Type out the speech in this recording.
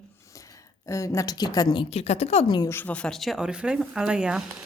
Znaczy kilka dni, kilka tygodni już w ofercie Oriflame, ale ja